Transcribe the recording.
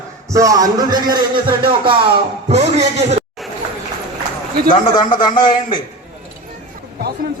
So Anirudh Reddy గారు ఏం చేశారంటే ఒక ఫ్లో క్రియేట్ చేశారు. దండ దండ దండ వేయండి.